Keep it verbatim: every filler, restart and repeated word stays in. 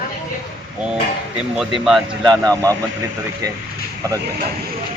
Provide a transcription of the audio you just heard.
હું ટીમ મોદીમાં જિલ્લાના મહામંત્રી તરીકે ફરજ બજાવું છું.